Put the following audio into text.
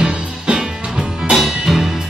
(no speech)